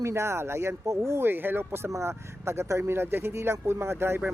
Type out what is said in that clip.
Ayan po. Uy, hello po sa mga taga-terminal dyan. Hindi lang po yung mga driver.